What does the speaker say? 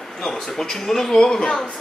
Não, você continua no jogo, João. Não.